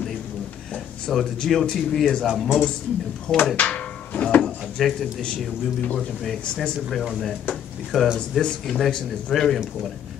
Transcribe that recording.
Neighborhood. So the GOTV is our most important objective this year. We'll be working very extensively on that because this election is very important.